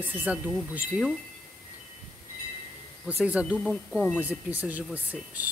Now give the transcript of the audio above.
Esses adubos, viu? Vocês adubam como as epíceas de vocês?